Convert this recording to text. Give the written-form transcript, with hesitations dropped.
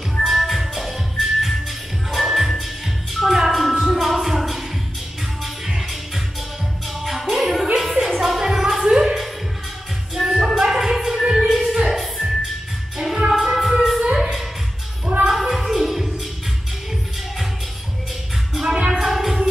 Und atmen, schön ausatmen. Okay, du begibst dich auf deine Matte. Und weiter geht's mit den Liegestütz. Entweder auf den Füßen oder auf den Knien. Die Variante auf den